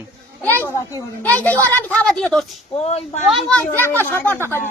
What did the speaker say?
এই যে ওর আমি থাবা দিয়ে ধরছি। ওই যে কয় সব কথা।